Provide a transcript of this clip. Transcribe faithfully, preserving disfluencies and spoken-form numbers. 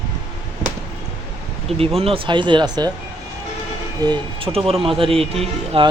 এটি বিভিন্ন সাইজের আছে, ছোট বড় মাঝারি। এটি।